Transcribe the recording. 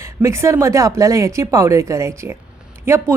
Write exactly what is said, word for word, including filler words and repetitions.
मिक्सरमध्ये आपल्याला ह्याची पावडर करायची आहे. या.